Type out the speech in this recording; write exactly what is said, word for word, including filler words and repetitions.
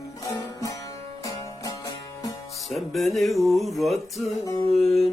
Sen beni uğrattın.